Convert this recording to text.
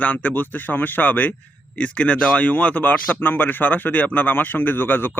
জানতে বুঝতে সমস্যা হবে, স্ক্রিনে দেওয়া ইমো অথবা হোয়াটসঅ্যাপ নাম্বারে সরাসরি আপনারা আমার সঙ্গে যোগাযোগ।